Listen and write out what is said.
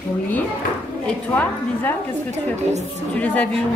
Oui. Et toi, Lisa, qu'est-ce que tu as? Tu les as vus où?